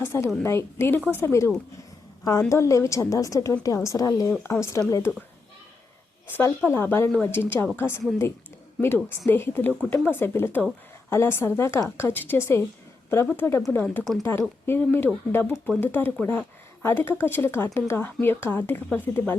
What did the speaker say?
అవకాశాలు ఉన్నాయి. దీనికోసం మీరు ఆందోళన ఏమి చెందాల్సినటువంటి అవసరం లేదు. స్వల్ప లాభాలను ఆర్జించే అవకాశం ఉంది. మీరు స్నేహితులు, కుటుంబ సభ్యులతో అలా సరదాగా ఖర్చు చేసే ప్రభుత్వ డబ్బును అందుకుంటారు. మీరు డబ్బు పొందుతారు కూడా. అధిక ఖర్చుల కారణంగా మీ యొక్క ఆర్థిక పరిస్థితి.